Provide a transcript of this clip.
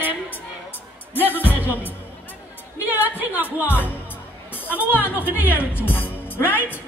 Them level me the jummy. Me hear a thing a go on. I'm want to know if you hear it too. Right?